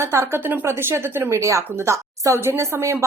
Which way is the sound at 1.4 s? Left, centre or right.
Right.